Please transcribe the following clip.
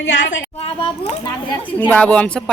बाबू आमचं.